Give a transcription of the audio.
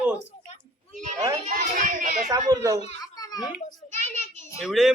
हा? आता सामोर जाऊ. हं? एवढे.